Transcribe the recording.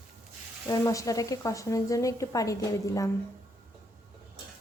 এবার মশলাটাকে কষানোর জন্য একটু পানি দিয়ে দিলাম।